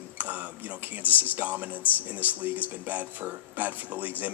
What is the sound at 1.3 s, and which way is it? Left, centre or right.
Speech, right.